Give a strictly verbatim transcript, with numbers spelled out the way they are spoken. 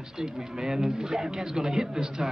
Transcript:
Mistake me, man. The cat's gonna hit this time.